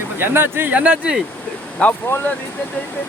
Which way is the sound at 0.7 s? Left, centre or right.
Centre.